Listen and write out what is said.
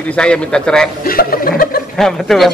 Saya minta cerai. Kenapa tuh, Bang?